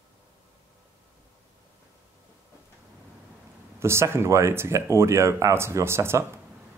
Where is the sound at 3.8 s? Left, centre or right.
Right.